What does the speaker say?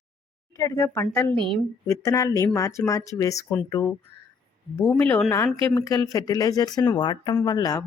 రిపీటెడ్గా పంటల్ని, విత్తనాల్ని మార్చి మార్చి వేసుకుంటూ భూమిలో నాన్ కెమికల్ ఫెర్టిలైజర్స్ని వాడటం వల్ల.